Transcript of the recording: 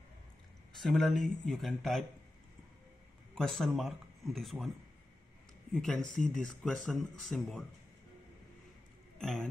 Similarly, you can type question mark, this one. You can see this question symbol and